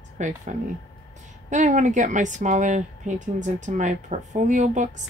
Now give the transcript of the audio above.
It's quite funny. Then I want to get my smaller paintings into my portfolio books.